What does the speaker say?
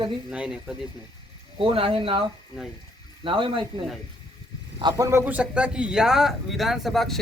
कधी? नाही, कधीच नाही. कोण आहे नाव? नाही. नावही माहित नाही. नाही. आपण बघू शकता की या विधानसभा.